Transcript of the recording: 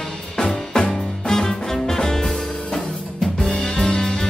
(no speech)